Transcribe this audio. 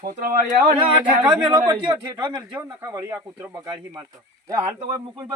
ફોતરાવાળી આવે ને એ ઠેઠો મેલો પડ્યો, ઠેઠો મેલજો, નકા વળી આ કૂતરો બગાડી મારતો. એ હાલ તો કોઈ મુકુલ.